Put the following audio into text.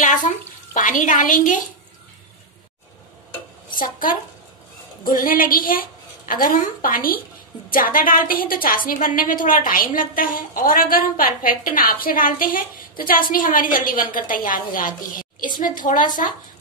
गिलास हम पानी डालेंगे। शक्कर घुलने लगी है। अगर हम पानी ज्यादा डालते हैं तो चाशनी बनने में थोड़ा टाइम लगता है, और अगर हम परफेक्ट नाप से डालते हैं तो चाशनी हमारी जल्दी बनकर तैयार हो जाती है। इसमें थोड़ा सा